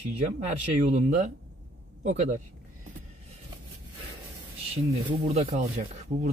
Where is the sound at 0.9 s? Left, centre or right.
Right.